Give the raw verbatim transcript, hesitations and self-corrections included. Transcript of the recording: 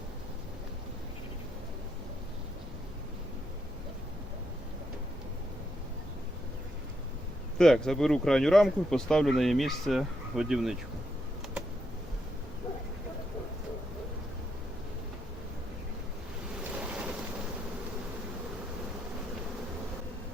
Так, заберу крайню рамку і поставлю на її місце годівничку.